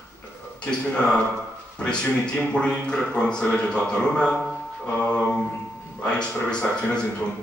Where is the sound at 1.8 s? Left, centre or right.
Centre.